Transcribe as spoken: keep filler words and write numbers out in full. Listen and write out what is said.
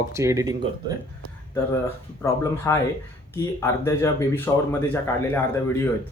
ची एडिटिंग करतोय. तर प्रॉब्लेम हा आहे की अर्ध्या ज्या बेबी शॉवरमध्ये ज्या काढलेल्या अर्ध्या व्हिडिओ आहेत.